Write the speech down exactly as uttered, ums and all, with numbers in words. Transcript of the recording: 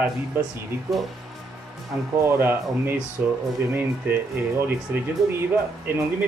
Di basilico, ancora ho messo ovviamente eh, olio extravergine d'oliva e non dimentichiamo.